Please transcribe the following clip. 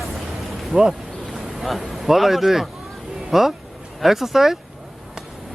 What? What are you doing? Huh? Exercise?